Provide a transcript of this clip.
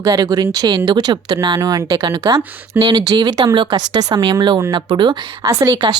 గారి గురించి ఎందుకు చెప్తున్నాను అంటే కనుక, నేను జీవితంలో కష్ట సమయంలో ఉన్నప్పుడు అసలు ఈ కష్ట